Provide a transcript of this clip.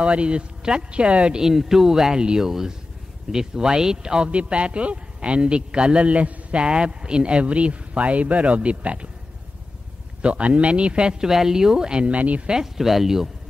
Is structured in two values, this white of the petal and the colorless sap in every fiber of the petal. So unmanifest value and manifest value.